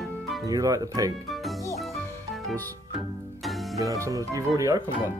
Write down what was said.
You like the pink? Yeah. You gonna have some of, you've already opened one.